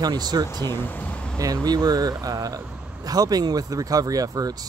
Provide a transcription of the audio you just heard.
County CERT team, and we were helping with the recovery efforts.